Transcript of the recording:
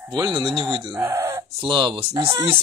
Больно, но не выдержал. Слабо, не.